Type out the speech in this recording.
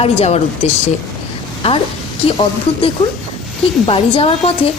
বাড়ি যাওয়ার উদ্দেশ্যে। আর কি অদ্ভুত দেখুন, ঠিক বাড়ি যাওয়ার পথে।